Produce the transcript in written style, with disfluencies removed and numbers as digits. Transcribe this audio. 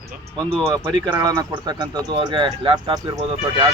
ಒಂದು ಪರಿಕರಗಳನ್ನು ಕೊಡ್ತಕ್ಕಂಥದ್ದು, ಅವ್ರಿಗೆ ಲ್ಯಾಪ್ಟಾಪ್ ಇರ್ಬೋದು ಅಥವಾ ಟ್ಯಾಬ್.